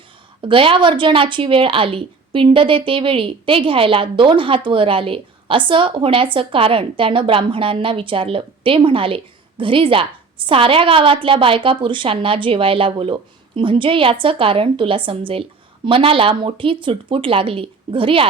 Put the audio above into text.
गयावर्जनाची वेळ आली. पिंड देतेवेळी ते घ्यायला दोन हात वर आले. असं होण्याचं कारण त्यानं ब्राह्मणांना विचारलं. ते म्हणाले, घरी जा, साऱ्या गावातल्या बायका पुरुषांना जेवायला बोलव, म्हणजे याचं कारण तुला समजेल. मनाला मोठी चुटपुट लागली. घरी.